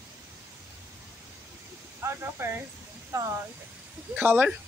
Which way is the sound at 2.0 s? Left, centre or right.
Right.